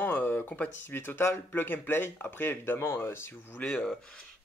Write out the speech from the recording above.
Compatibilité totale, plug and play. Après, évidemment, si vous voulez.